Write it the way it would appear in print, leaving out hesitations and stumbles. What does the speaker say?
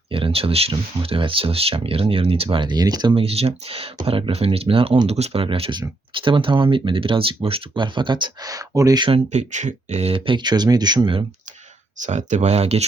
Yarın çalışırım. Muhtemelen çalışacağım yarın. Yarın itibariyle yeni kitabıma geçeceğim. Paragraf ritminden 19 paragraf çözüm. Kitabın tamamı bitmedi. Birazcık boşluk var fakat orayı şu an pek çözmeyi düşünmüyorum. Saat de bayağı geç.